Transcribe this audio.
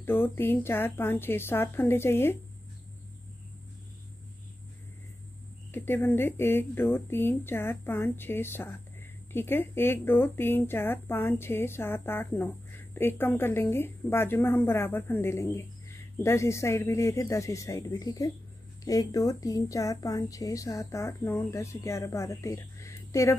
2 3 4 5 6 7 फंदे चाहिए। कितने फंदे? 1 2 3 4 5 6 7, ठीक है। 1 2 3 4 5 6 7 8 9, तो एक कम कर लेंगे। बाजू में हम बराबर फंदे लेंगे। 10 इस साइड भी लिए थे, 10 इस साइड भी, ठीक है। 1 2 3 4 5 6 7 8 9 10 11 12 13, 13।